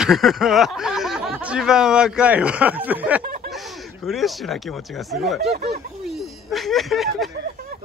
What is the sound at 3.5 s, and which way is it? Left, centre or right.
Speech, centre.